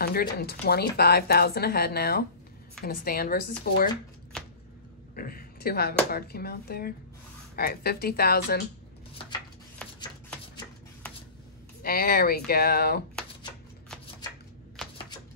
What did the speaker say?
125,000 ahead now. I'm gonna stand versus four. Too high of a card came out there. All right, 50,000. There we go.